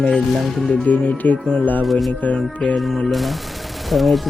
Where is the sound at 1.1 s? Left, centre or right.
Left.